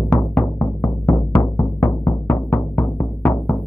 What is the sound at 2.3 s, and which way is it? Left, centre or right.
Music, left.